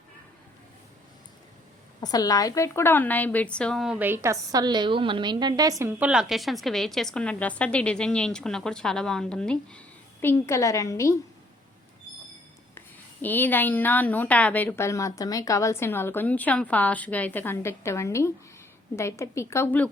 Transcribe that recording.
అసలు light weight కూడా ఉన్నాయి బిట్స్, వెయిట్ అస్సలు లేవు. మనం ఏంటంటే సింపుల్ అకేషన్స్కి వేర్ చేసుకున్న డ్రెస్ అది డిజైన్ చేయించుకున్నా కూడా చాలా బాగుంటుంది. పింక్ కలర్ అండి. ఏదైనా 150 రూపాయలు మాత్రమే. కావాల్సిన వాళ్ళు కొంచెం ఫాస్ట్గా అయితే కాంటాక్ట్ అవ్వండి. ఇదైతే పికాక్ బ్లూ.